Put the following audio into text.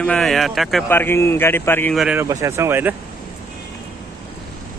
यहाँ ट्याक्कै पार्किङ, गाडी पार्किङ गरेर बसेका छौँ होइन।